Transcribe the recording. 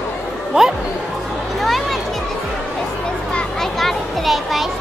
What? You know I want to get this for Christmas, but I got it today, but I